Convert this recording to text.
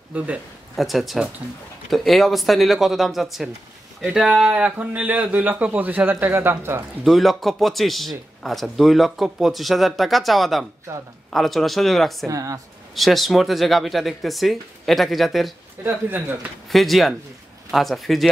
দুধে। আচ্ছা আচ্ছা, তো এই অবস্থায় নিলে কত দাম চাচ্ছেন? এটা এখন নিলে 2,25,000 টাকা দাম চাওয়া। 2,25,000। আচ্ছা, 2,25,000 টাকা চাওয়া দাম, আলোচনার সুযোগ রাখছেন। হ্যাঁ। শেষ মুহূর্তে যে গাবিটা দেখতেছি এটা কি জাতের? এটা ফ্রিজিয়ান গাবি। ফিজিয়ান। আচ্ছা, ফিজিয়ান।